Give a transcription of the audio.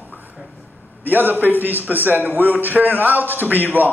The other 50% will turn out to be wrong.